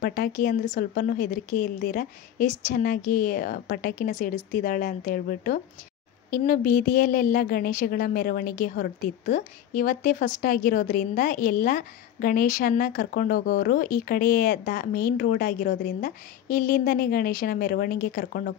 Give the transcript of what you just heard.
ಪಟಾಕಿ ಅಂದರೆ ಸ್ವಲ್ಪನೂ ಹೆದರಿಕೆ ಇಲ್ದಿರ ಎಷ್ಟು ಚೆನ್ನಾಗಿ ಪಟಾಕಿನ ಸಿಡಿಸ್ತಿದ್ದಾಳೆ ಅಂತ ಹೇಳ್ಬಿಟ್ಟು. ಇನ್ನು ಬೀದಿಯಲ್ಲೆಲ್ಲ ಗಣೇಶಗಳ ಮೆರವಣಿಗೆ ಹೊರಡ್ತಿತ್ತು. ಇವತ್ತೇ ಫಸ್ಟ್ ಆಗಿರೋದ್ರಿಂದ ಎಲ್ಲ ಗಣೇಶನ ಕರ್ಕೊಂಡೋಗೋರು ಈ ಕಡೆ ಮೇನ್ ರೋಡ್ ಆಗಿರೋದ್ರಿಂದ ಇಲ್ಲಿಂದನೇ ಗಣೇಶನ ಮೆರವಣಿಗೆ ಕರ್ಕೊಂಡು.